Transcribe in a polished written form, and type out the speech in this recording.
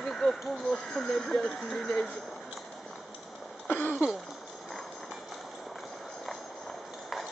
Ficou fumo nervioso.